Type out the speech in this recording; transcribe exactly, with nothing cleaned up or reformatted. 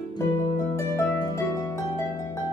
(no speech)